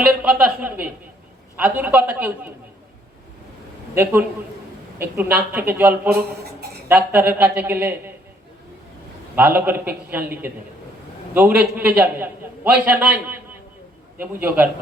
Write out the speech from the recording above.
কথা শুনবে, সাধুর কথা কেউ শুনবে। দেখুন, একটু নাক থেকে জল পড়ুক, ডাক্তারের কাছে গেলে ভালো করে প্রেসক্রিপশন লিখে দেবে, দৌড়ে ছুটে যাবে, পয়সা নাই, তবু জোগাড়।